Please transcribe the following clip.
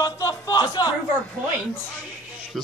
Shut the fuck up! Just prove our point.